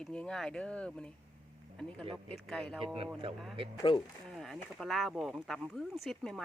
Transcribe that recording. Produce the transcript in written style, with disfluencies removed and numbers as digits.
กินง่ายๆเด้อมื้อนี้ อันนี้ก็ลอกเป็ดไก่เรานะคะ เห็ดปลู อันนี้ก็ปลาร้าบองตำพึ่งซิดใหม่ๆ